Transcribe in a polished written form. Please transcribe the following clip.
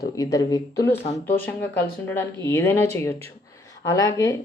ఇద్దరు వ్యక్తులు సంతోషంగా కలిసి ఉండడానికి ఏదైనా చేయొచ్చు. అలాగే.